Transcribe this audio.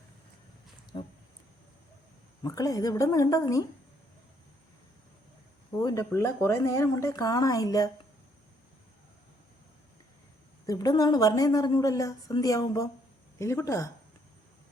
മക്കളെ, ഇത് എവിടെ നിന്ന് കണ്ടത് നീ? ഓ, എന്റെ പിള്ളേ കുറേ നേരം കൊണ്ടേ കാണാനില്ല. ഇത് എവിടെ നിന്നാണ് വരണേന്ന് അറിഞ്ഞൂടല്ല സന്ധ്യയാവുമ്പോൾ. എലിക്കുട്ടാ.